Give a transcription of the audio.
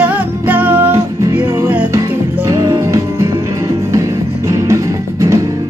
Đớn đau yêu em từ lâu.